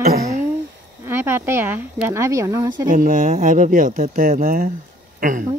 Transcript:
Ải ꞌva ꞌtẹ à, dản ải bẻo ꞌnọng ꞌsứ đé. Ên ꞌnớ, ải báu bẻo ꞌtẹ ꞌtẹ ꞌnớ. Ôi,